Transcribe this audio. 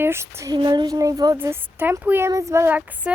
Już tutaj na luźnej wodzie stępujemy z Walaksy.